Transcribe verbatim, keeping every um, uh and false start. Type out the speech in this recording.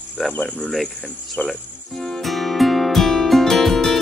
Selamat menunaikan solat.